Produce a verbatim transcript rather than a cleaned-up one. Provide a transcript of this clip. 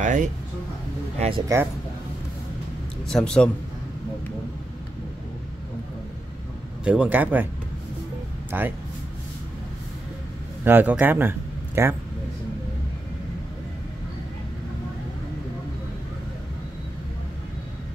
Đấy, hai sợi cáp Samsung, thử bằng cáp coi. Đấy. Rồi có cáp nè, cáp.